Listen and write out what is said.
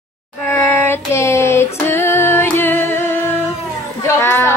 Birthday to you.